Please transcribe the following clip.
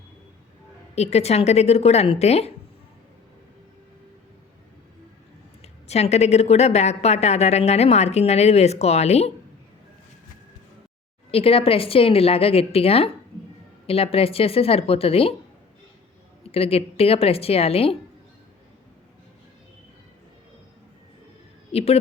ఇక్కడ చంక దగ్గర కూడా అంతే. చంక దగ్గర కూడా బ్యాక్ పార్ట్ ఆధారంగానే మార్కింగ్ అనేది వేసుకోవాలి. ఇక్కడ ప్రెస్ చేయండి ఇలాగా గట్టిగా. ఇలా ప్రెస్ చేస్తే సరిపోతుంది. ఇక్కడ గట్టిగా ప్రెస్ చేయాలి. ఇప్పుడు.